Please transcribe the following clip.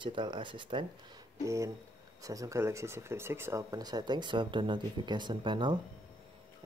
Digital Assistant in Samsung Galaxy Z Flip 6. Open settings, swipe the notification panel.